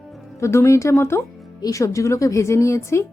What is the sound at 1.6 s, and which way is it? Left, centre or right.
Speech, left.